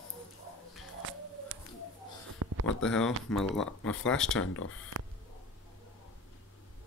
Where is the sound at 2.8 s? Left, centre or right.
Centre.